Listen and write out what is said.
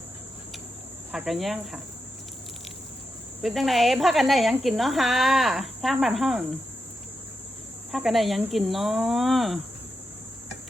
ผักกระแยงค่ะ เป็นจังไดพากันได้หยังกินเนาะค่ะทางบ้านเฮา พากันได้หยังกินเนาะ